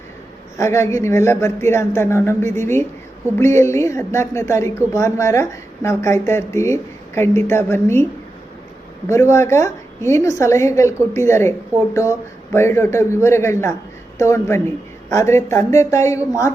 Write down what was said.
ಹಾಗಾಗಿ ನೀವೆಲ್ಲ ಬರ್ತೀರಾ ಅಂತ ನಾವು ನಂಬಿದ್ದೀವಿ. ಹುಬ್ಬಳ್ಳಿಯಲ್ಲಿ 14ನೇ ತಾರೀಕು ಭಾನುವಾರ ನಾವು ಕಾಯ್ತಾ ಇರ್ತೀವಿ. ಖಂಡಿತ ಬನ್ನಿ. ಬರುವಾಗ ಏನು ಸಲಹೆಗಳು ಕೊಟ್ಟಿದ್ದಾರೆ, ಫೋಟೋ, ಬಯೋಡಾಟಾ ವಿವರಗಳನ್ನ ತೊಗೊಂಡು ಬನ್ನಿ. ಆದರೆ ತಂದೆ ತಾಯಿಗೂ ಮಾತ್ರ.